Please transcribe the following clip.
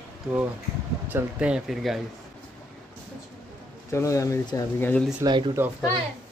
तो चलते हैं फिर गाइस। चलो यार मेरी चाबी गई, जल्दी से लाइट उट ऑफ करो।